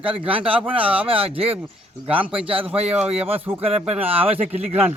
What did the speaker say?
સરકારી ગ્રાન્ટ આવે, પણ હવે આ જે ગ્રામ પંચાયત હોય એમાં શું કરે, પણ આવે છે કેટલી ગ્રાન્ટ?